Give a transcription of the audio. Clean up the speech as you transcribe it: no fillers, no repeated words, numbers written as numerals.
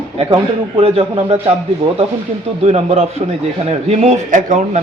অ্যাকাউন্টের উপরে যখন আমরা চাপ দিব তখন কিন্তু 2 নম্বর অপশনে যে এখানে রিমুভ অ্যাকাউন্ট।